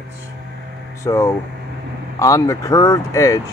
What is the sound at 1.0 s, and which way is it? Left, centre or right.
Speech, centre.